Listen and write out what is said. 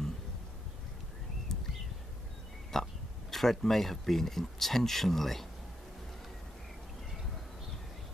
That thread may have been intentionally.